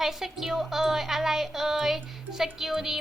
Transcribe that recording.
ช้ skill เอยอะไรเอย skill ดี